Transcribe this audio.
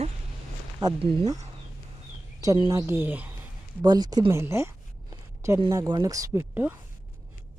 ಅದನ್ನು ಚೆನ್ನಾಗಿ ಬಲ್ತ ಮೇಲೆ ಚೆನ್ನಾಗಿ ಒಣಗಿಸ್ಬಿಟ್ಟು.